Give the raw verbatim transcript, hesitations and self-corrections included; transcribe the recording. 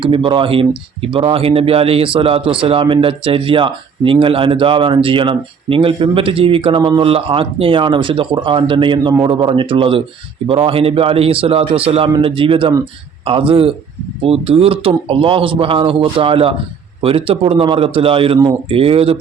ഇബ്രാഹിം. ഇബ്രാഹിം നബി അലൈഹി സ്വലാത്തു വസ്സലാമിന്റെ ചര്യ നിങ്ങൾ അനുധാവനം ചെയ്യണം, നിങ്ങൾ പിൻപറ്റി ജീവിക്കണമെന്നുള്ള ആജ്ഞയാണ് വിശുദ്ധ ഖുർആൻ തന്നെയും നമ്മോട് പറഞ്ഞിട്ടുള്ളത്. ഇബ്രാഹിം നബി അലൈഹി സ്വലാത്തു വസ്സലാമിന്റെ ജീവിതം അത് തീർത്തും അള്ളാഹു സുബ്ഹാനഹു വതആല പൊരുത്തപ്പെടുന്ന മാർഗത്തിലായിരുന്നു. ഏത്.